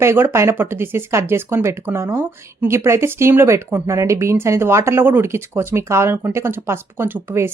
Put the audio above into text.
కూడా పైన పొట్టు తీసేసి కట్ చేసుకొని పెట్టుకున్నాను. ఇంక ఇప్పుడైతే స్టీమ్లో పెట్టుకుంటున్నానండి. బీన్స్ అనేది వాటర్లో కూడా ఉడికించుకోవచ్చు. మీకు కావాలనుకుంటే కొంచెం పసుపు కొంచెం ఉప్పు వేసి.